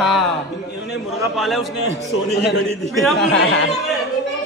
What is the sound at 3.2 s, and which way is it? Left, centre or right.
Speech, left.